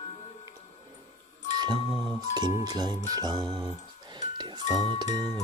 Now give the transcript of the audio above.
Schlaf, Kindlein, schlaf, der Vater.